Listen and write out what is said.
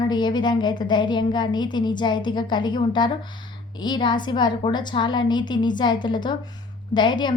ఏ విధంగా అయితే ధైర్యంగా నీతి నిజాయితీగా కలిగి ఉంటారో ఈ రాశి వారు కూడా చాలా నీతి నిజాయితీలతో ధైర్యం.